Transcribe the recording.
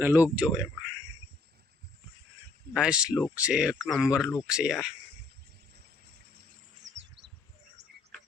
Look જોવો એકવાર, nice look છે, એક નંબર લુક છે યાર.